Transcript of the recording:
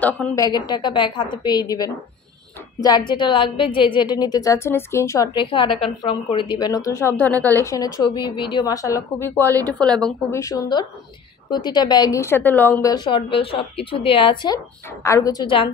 তখন ব্যাগের টাকা ব্যাগ হাতে পেয়ে দিবেন। যার যেটা লাগবে, যে যেটা নিতে চাচ্ছেন স্ক্রিনশট রেখে অর্ডার কনফার্ম করে দিবেন। নতুন সব ধরনের কালেকশনের ছবি, ভিডিও মাশাআল্লাহ খুবই কোয়ালিটিফুল এবং খুবই সুন্দর। প্রতিটা ব্যাগের সাথে long bell, short bell সব কিছু দেওয়া আছে। আর কিছু জানতে